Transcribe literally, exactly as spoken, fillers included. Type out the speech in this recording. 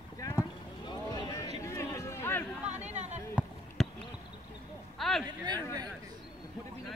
Out!